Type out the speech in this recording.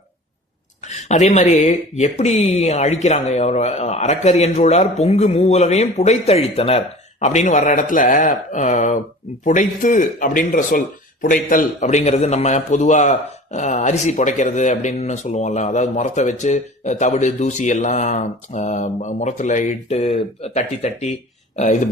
அதே மாதிரி எப்படி அழிக்கிறாங்க, அரக்கர் என்றுள்ளார் பொங்கு மூவுலகையும் புடைத்தழித்தனர் அப்படின்னு வர்ற இடத்துல புடைத்து அப்படின்ற சொல், புடைத்தல் அப்படிங்கிறது நம்ம பொதுவா அரிசி புடைக்கிறது அப்படின்னு சொல்லுவோம்ல, அதாவது முறத்தை வச்சு தவிடு தூசி எல்லாம் முறத்துல இட்டு தட்டி தட்டி இது.